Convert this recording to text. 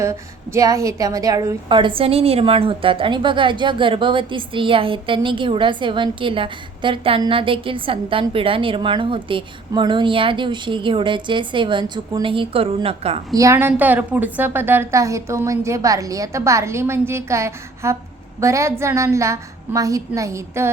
जे आहे त्यामध्ये अडचणी निर्माण होतात. आणि बघा, ज्या गर्भवती स्त्री आहेत त्यांनी घेवडा सेवन केला तर त्यांना देखील संतानपीडा निर्माण होते. म्हणून या दिवशी घेवड्याचे सेवन चुकूनही करू नका. यानंतर पुढचा पदार्थ आहे तो म्हणजे बार्ली. आता बार्ली म्हणजे काय हा बऱ्याच जणांना माहीत नाही. तर.